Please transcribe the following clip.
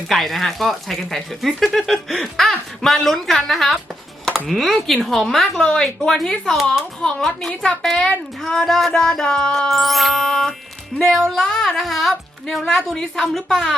ไกรนะฮะ ก็ใช้กรรไกรเถอะ อ่ะ มาลุ้นกันนะครับ กลิ่นหอมมากเลย ตัวที่ 2 ของล็อตนี้จะเป็นทาดาดาดา เนลล่านะครับ เนลล่าตัวนี้ซ้ำหรือเปล่า